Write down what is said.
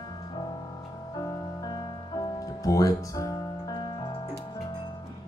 Poète.